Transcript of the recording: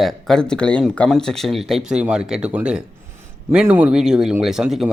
கருத்துக்களையும் கமெண்ட் செக்ஷனில் டைப் செய்யுமாறு கேட்டுக்கொண்டு மீண்டும் ஒரு வீடியோவில் உங்களை சந்திக்கும்.